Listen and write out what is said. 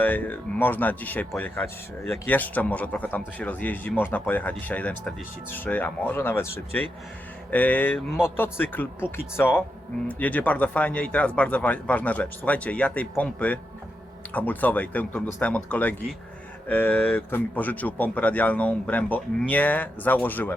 Można dzisiaj pojechać, jak jeszcze może trochę tam to się rozjeździ, można pojechać dzisiaj 1,43, a może nawet szybciej. Motocykl póki co jedzie bardzo fajnie i teraz bardzo ważna rzecz. Słuchajcie, ja tej pompy hamulcowej, tę, którą dostałem od kolegi, który mi pożyczył pompę radialną Brembo, nie założyłem.